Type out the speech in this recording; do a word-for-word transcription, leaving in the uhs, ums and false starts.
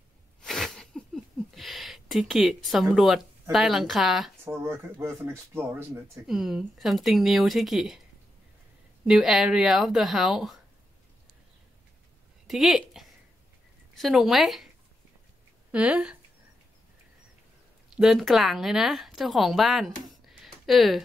ทิกิสำรวจใต้หลังคา It's all worth, worth an explore, isn't it, Tiki? อืม something new ทิกิ new area of the house ทิกิ สนุกไหมเออเดินกลางเลยนะ เจ้าของบ้าน เออ